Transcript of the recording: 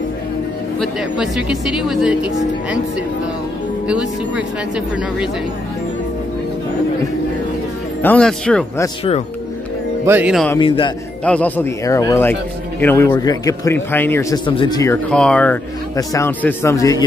But Circuit City was expensive though. It was super expensive for no reason. No, that's true. That's true. But, you know, I mean, that was also the era where, like, you know, we were putting Pioneer systems into your car, the sound systems.